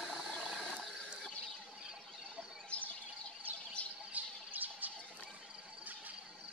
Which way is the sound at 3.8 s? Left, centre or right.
Left.